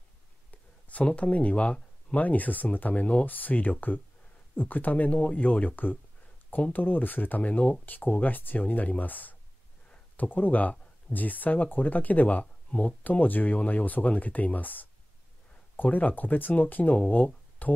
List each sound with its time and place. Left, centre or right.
0.5 s a sound: left
1.0 s speech: left
2.2 s speech: left